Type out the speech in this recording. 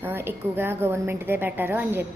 ఎక్కువగా గవర్నమెంట్దే బెటర్ అని చెప్పి.